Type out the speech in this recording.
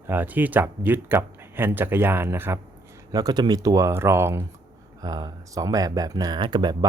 ที่จับยึดกับแฮนด์จักรยานนะครับ แล้วก็จะมีตัวรอง สองแบบแบบหนากับแบบบ